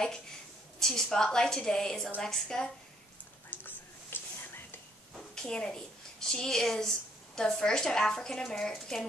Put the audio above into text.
Like to spotlight today is Alexa Canady. She is the first of African American